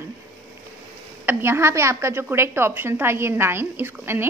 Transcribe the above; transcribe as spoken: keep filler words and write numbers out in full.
अब यहाँ पे आपका जो करेक्ट ऑप्शन था ये नाइन, इसको मैंने।